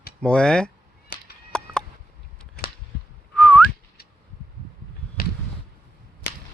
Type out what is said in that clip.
뭐해?